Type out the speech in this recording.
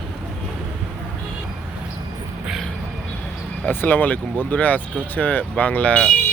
আসসালামু আলাইকুম বন্ধুরা, আজকে হচ্ছে বাংলা।